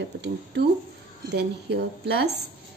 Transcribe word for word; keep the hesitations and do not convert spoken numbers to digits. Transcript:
We are putting two, then here plus.